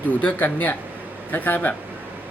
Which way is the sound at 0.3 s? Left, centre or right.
Left.